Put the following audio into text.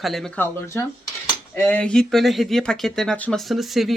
Kalemi kaldıracağım. Yiğit böyle hediye paketlerini açmasını seviyor.